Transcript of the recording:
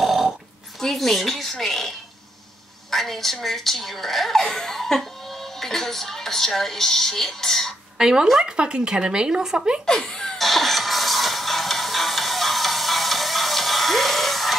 Excuse me. Excuse me. I need to move to Europe because Australia is shit. Are you on like fucking ketamine or something?